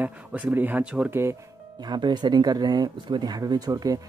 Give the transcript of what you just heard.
उसके बाद यहाँ छोड़ के यहाँ पे सेटिंग कर रहे हैं, उसके बाद यहाँ पे भी छोड़ के।